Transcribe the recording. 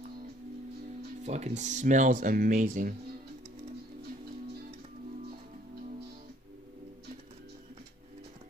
Fucking smells amazing.